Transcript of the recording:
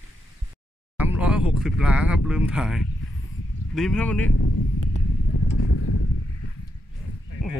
360 หลาครับ ลืมถ่าย ดีไหมครับวันนี้ โอ้โห